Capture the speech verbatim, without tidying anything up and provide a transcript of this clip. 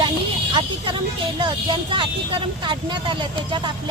ज्यांनी अतिक्रम केलं, ज्यांचं अतिक्रम काढण्यात आलं, त्याच्यात आपल्या.